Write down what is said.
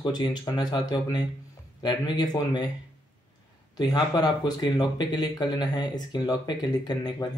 को चेंज करना चाहते हो अपने Redmi के फ़ोन में, तो यहाँ पर आपको स्क्रीन लॉक पे क्लिक कर लेना है। स्क्रीन लॉक पे क्लिक करने के बाद।